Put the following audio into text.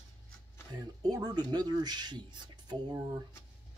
And ordered another sheath for